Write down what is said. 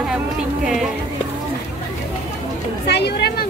Tiga. Sayurnya.